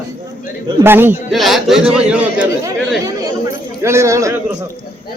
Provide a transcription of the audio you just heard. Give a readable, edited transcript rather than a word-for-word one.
ಬಣಿ. ಹೇಳ, ಧೈರ್ಯವಾಗಿ ಹೇಳ್ಬೇಕಾದ್ರೆ ಹೇಳಿರ, ಹೇಳು.